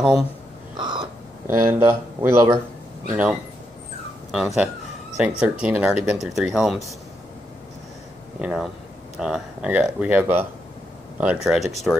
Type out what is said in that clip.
Home, and we love her. You know, I think 13 and already been through 3 homes. You know, we have another tragic story.